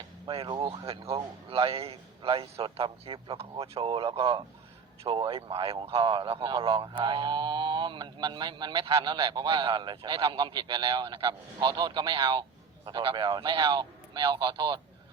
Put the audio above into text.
ไม่รู้เห็นเขาไลฟ์สดทำคลิปแล้วเขาก็โชว์แล้วก็โชว์ไอ้หมายของเขาแล้วเขาก็ร้องไห้ อ๋อมันไม่ทันแล้วแหละเพราะว่า ไม่ทันแล้วใช่ไหม ได้ทำความผิดไปแล้วนะครับ ขอโทษก็ไม่เอา ขอโทษ นะครับ ไม่เอาใช่ไหม ไม่เอาไม่เอาขอโทษ